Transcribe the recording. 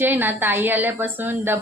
ना ताई आल्यापासून.